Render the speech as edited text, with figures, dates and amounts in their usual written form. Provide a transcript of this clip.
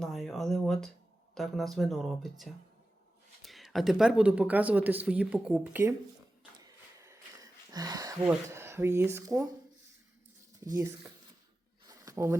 Знаю, але от так у нас вино робиться. А тепер буду показувати свої покупки. От, в Їску. Їск. О, вони.